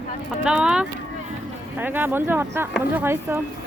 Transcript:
갔다 와. 잘 가. 먼저 갔다. 먼저 가 있어.